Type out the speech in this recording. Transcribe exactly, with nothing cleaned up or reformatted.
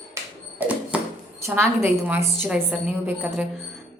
ಚೆನ್ನಾಗಿದೆ ಇದು ಮಾಯಿಶ್ಚರೈಸರ್, ನೀವು ಬೇಕಾದರೆ.